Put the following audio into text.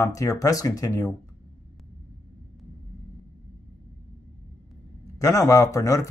Prompt here, press continue. Gonna allow for notifications.